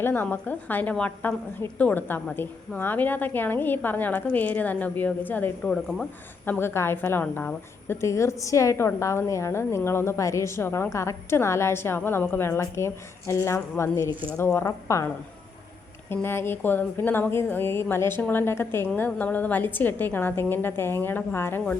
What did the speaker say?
നമുക്ക് അതിന്റെ വട്ടം ഇട്ട് കൊടുത്താൽ മതി. മാവിനകത്തൊക്കെ ആണെങ്കിൽ ഈ പറഞ്ഞ കണക്ക് വേര് തന്നെ ഉപയോഗിച്ച് അത് ഇട്ട് കൊടുക്കുമ്പോൾ നമുക്ക് കായ്ഫലം ഉണ്ടാവും. ഇത് തീർച്ചയായിട്ടും ഉണ്ടാവുന്നതാണ്. നിങ്ങളൊന്ന് പരീക്ഷിച്ച് നോക്കണം. കറക്റ്റ് 4 ആഴ്ച ആകുമ്പോൾ നമുക്ക് വെള്ളക്കയും എല്ലാം വന്നിരിക്കും, അത് ഉറപ്പാണ്. പിന്നെ നമുക്ക് ഈ മലേഷ്യൻ കുള്ളന്റെയൊക്കെ തെങ്ങ് നമ്മളത് വലിച്ചു കെട്ടിയേക്കണം. ആ തെങ്ങിന്റെ തേങ്ങയുടെ ഭാരം കൊണ്ട്.